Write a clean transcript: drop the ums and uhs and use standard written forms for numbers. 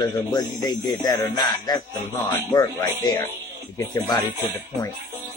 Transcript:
Whether they did that or not, that's some hard work right there to get your body to the point.